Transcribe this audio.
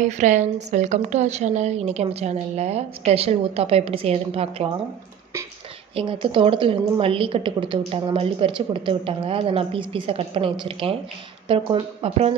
Hi friends, welcome to our channel. இன்றைக்கி நம்ம சேனலில் ஸ்பெஷல் ஊத்தாப்பம் எப்படி செய்யறதுன்னு பார்க்கலாம். எங்கள் அத்தை தோட்டத்துலேருந்து மல்லிக்கட்டு கொடுத்து விட்டாங்க, மல்லி பறித்து கொடுத்து விட்டாங்க. அதை நான் பீஸ் பீஸாக கட் பண்ணி வச்சுருக்கேன். அப்புறம் வந்து.